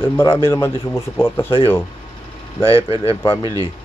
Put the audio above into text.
Eh, marami naman din sumusuporta sa iyo na FLM family.